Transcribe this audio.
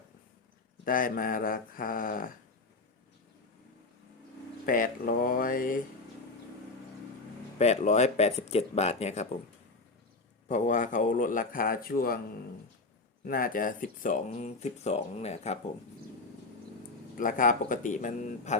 ได้มาราคา 887 บาทเนี่ยครับผม เพราะว่าเขาลดราคาช่วงน่าจะ12 12เนี่ยครับผม ราคาปกติมัน